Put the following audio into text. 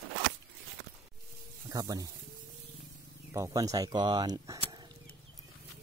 ครับ บัดนี้ เป่าควันใส่ก่อน